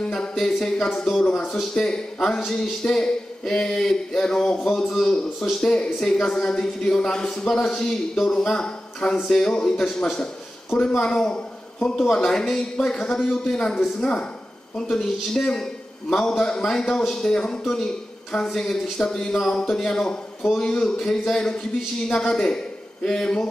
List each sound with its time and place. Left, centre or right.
0.0 s speech: centre
0.3 s speech: centre
1.2 s speech: centre
14.8 s speech: centre